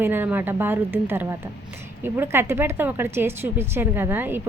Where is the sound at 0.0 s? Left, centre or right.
Centre.